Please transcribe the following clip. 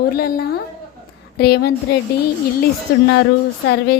ఊర్లల్లో రేవంత్ రెడ్డి ఇల్లు ఇస్తున్నారు, సర్వే.